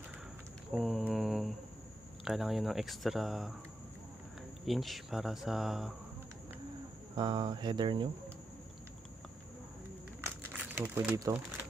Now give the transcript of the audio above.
Kung kailangan nyo ng extra inch para sa header nyo. So pwede ito.